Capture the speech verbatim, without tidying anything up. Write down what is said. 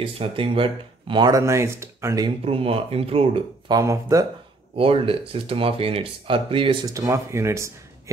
Is nothing but modernized and improve, improved form of the old system of units or previous system of units.